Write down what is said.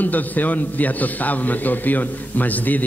Τον Θεόν δια το θαύμα το οποίο μας δίδει.